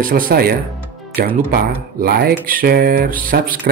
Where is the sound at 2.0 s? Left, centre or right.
Right.